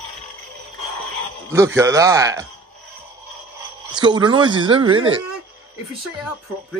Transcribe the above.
Look at that. It's got all the noises and everything, isn't it? Yeah, if you set it up properly.